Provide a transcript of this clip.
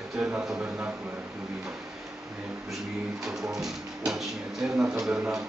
Aeterna tabernacula, jak mówi, jak brzmi to po łacinie. Eterna tabernacula.